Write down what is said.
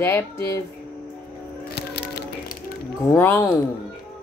Adaptive, grown.